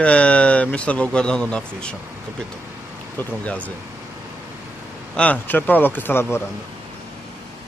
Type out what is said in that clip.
Mi stavo guardando una ficha, capito? Tutto un casino. Ah, c'è Paolo che sta lavorando.